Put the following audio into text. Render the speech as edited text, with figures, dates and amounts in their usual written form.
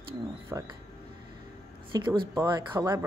Oh, fuck. I think it was by a collaboration.